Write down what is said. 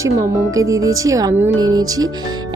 মাম্মামকে দিয়ে দিয়েছি, আমিও নিয়ে নিয়েছি।